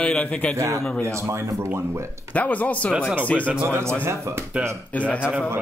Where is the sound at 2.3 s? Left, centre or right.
Left.